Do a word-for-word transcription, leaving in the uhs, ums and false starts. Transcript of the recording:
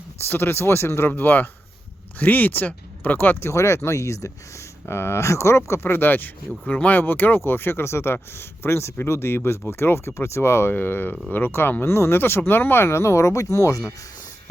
сто тридцять вісім дроб два. Гріється, прокладки горять, но їздить. А, коробка передач. Має блокировку, вообще красота. В принципі, люди і без блокировки працювали е, роками. Ну, не то щоб нормально, але робити можна.